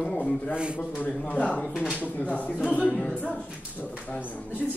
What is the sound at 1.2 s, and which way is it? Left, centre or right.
A man's voice, left.